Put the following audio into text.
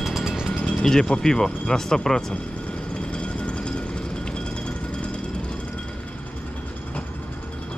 Idzie po piwo na 100%.